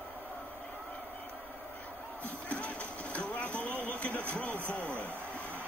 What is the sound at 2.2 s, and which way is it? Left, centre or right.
Music, left.